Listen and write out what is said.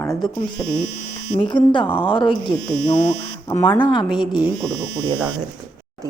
மனதுக்கும் சரி மிகுந்த ஆரோக்கியத்தையும் மன அமைதியையும் கொடுக்கக்கூடியதாக இருக்குது.